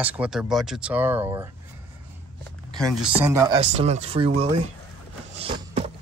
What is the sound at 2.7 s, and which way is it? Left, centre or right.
Speech, centre.